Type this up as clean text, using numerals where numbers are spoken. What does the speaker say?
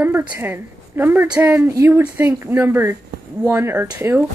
Number 10. Number 10, you would think number 1 or 2.